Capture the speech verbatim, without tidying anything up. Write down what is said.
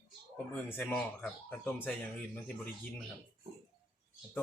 ต้มอึ่งใส่หม้อครับถ้าต้มใส่อย่างอื่นมันสิบ่ได้กินครับ